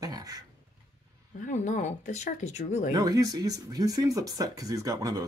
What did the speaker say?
Dash. I don't know. This shark is drooling. No, he seems upset because he's got one of those.